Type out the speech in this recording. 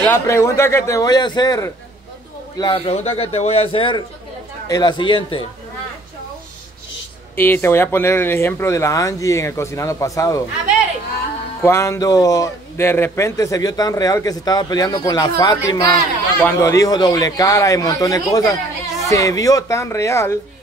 La pregunta que te voy a hacer, es la siguiente. Y te voy a poner el ejemplo de la Angie en el cocinando pasado. A ver. Cuando de repente se vio tan real que se estaba peleando con la Fátima, cuando dijo doble cara y un montón de cosas, se vio tan real.